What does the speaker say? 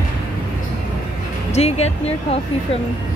Do you get your coffee from